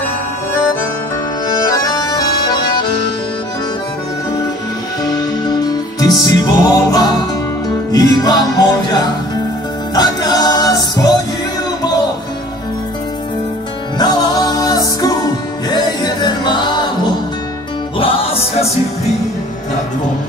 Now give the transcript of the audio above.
Ty si bola iba moja, tak nás spojil Boh. Na lásku je jeden málo, láska si pýta dvoch.